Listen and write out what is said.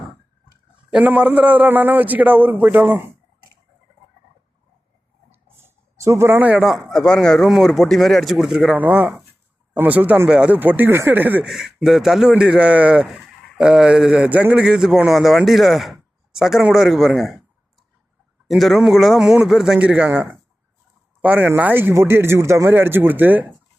என்ன மறந்துடாதடா, நானே வச்சுக்கடா ஊருக்கு போயிட்டாலும். சூப்பரான இடம். அது பாருங்கள், ரூம் ஒரு பொட்டி மாதிரி அடித்து கொடுத்துருக்குறானோ நம்ம சுல்தான் பாய். அது பொட்டி கூட கிடையாது, இந்த தள்ளு வண்டி ஜங்கலுக்கு இழுத்து போகணும். அந்த வண்டியில் சக்கரம் கூட இருக்குது பாருங்கள். இந்த ரூமுக்குள்ளே தான் 3 பேர் தங்கியிருக்காங்க பாருங்கள். நாய்க்கு பொட்டி அடித்து கொடுத்தா மாதிரி அடித்து கொடுத்து.